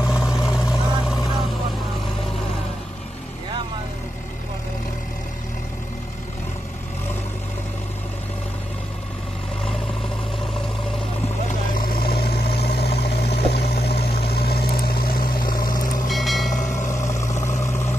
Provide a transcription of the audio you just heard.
ஏன்?